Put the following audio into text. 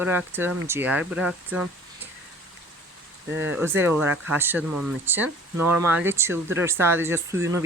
Bıraktım, ciğer bıraktım. Özel olarak haşladım onun için. Normalde çıldırır, sadece suyunu.